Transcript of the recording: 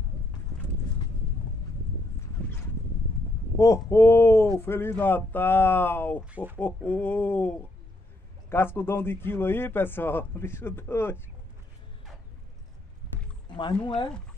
Oh, oh, Feliz Natal! Oh, oh, oh. Cascudão de quilo aí, pessoal. Bicho doido. Mas não é.